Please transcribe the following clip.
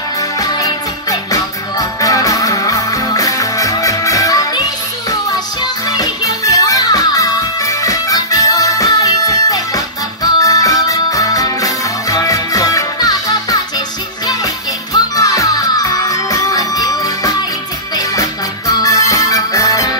拜这伯老大哥。啊，你输啊，生理兴隆啊，啊，著拜这伯老大哥。大哥大姐身体健康啊，啊，著拜这伯老大哥。